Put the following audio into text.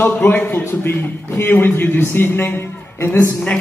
So grateful to be here with you this evening in this next.